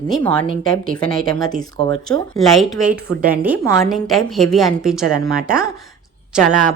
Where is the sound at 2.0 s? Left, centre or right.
Centre.